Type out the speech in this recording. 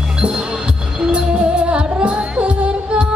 เมื่อรักคืนก็